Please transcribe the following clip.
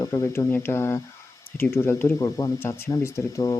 Vector নিয়ে একটা tutorial তৈরি করব। আমি চাচ্ছি না বিস্তারিত।